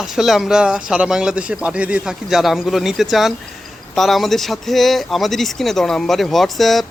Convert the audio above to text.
আসলে আমরা সারা বাংলাদেশে পাঠিয়ে দিয়ে থাকি। যারা আমগুলো নিতে চান তারা আমাদের সাথে আমাদের স্ক্রিনে দেওয়া নাম্বারে হোয়াটসঅ্যাপ।